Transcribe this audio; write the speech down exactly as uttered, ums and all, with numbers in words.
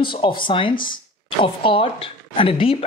Of science, of art, and a deep